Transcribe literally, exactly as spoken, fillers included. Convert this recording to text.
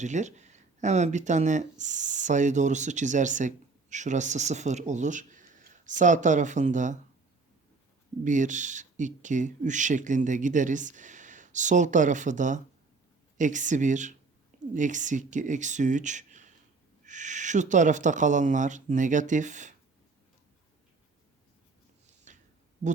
Hemen bir tane sayı doğrusu çizersek şurası sıfır olur. Sağ tarafında bir, iki, üç şeklinde gideriz. Sol tarafı da eksi bir, eksi iki, eksi üç. Şu tarafta kalanlar negatif. Bu